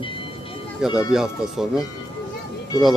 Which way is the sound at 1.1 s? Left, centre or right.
Centre.